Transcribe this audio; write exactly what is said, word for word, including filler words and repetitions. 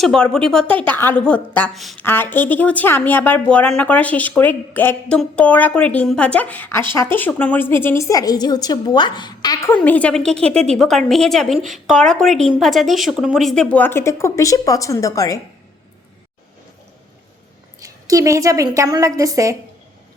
বরবটি ভর্তা, এটা আলু ভর্তা। আর এইদিকে হচ্ছে আমি আবার বোয়া রান্না করা শেষ করে একদম কড়া করে ডিম ভাজা আর সাথে শুকনো মরিচ ভেজে নিছি। আর এই যে হচ্ছে বোয়া, এখন মেহেজাবিনকে খেতে দিব, কারণ মেহেজাবিন কড়া করে ডিম ভাজা দিয়ে শুকনো মরিচ দিয়ে বোয়া খেতে খুব বেশি পছন্দ করে। কি মেহেজাবিন, কেমন লাগতেছে?